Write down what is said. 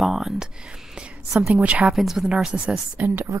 Bond, something which happens with narcissists and a